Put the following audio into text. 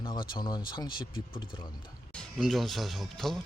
하나가 전원 상시 빗불이 들어갑니다. 운전석부터.